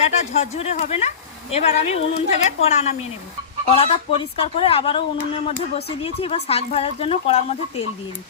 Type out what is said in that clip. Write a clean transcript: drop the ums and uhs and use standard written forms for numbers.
এটা ঝরঝরে হবে না। এবার আমি উনুন থেকে কড়া নামিয়ে নেব। কড়াটা পরিষ্কার করে আবারও উনুনের মধ্যে বসিয়ে দিয়েছি। এবার শাক ভাজার জন্য কড়ার মধ্যে তেল দিয়ে দিচ্ছি।